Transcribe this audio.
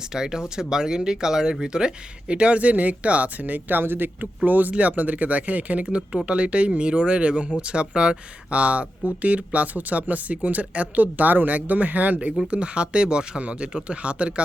এটা হচ্ছে বার্গেন্ডি কালারের ভিতরে। এটার যে নেকটা আছে, নেকটা আমি যদি একটু ক্লোজলি আপনাদেরকে দেখাই, এখানে কিন্তু টোটালিটাই মিররের এবং হচ্ছে আপনার পুঁতির প্লাস হচ্ছে আপনার সিকোয়েন্সের এত দারুণ, একদম হ্যান্ড, এগুলো কিন্তু হাতে বসানো, যেটা হচ্ছে হাতের কাজ।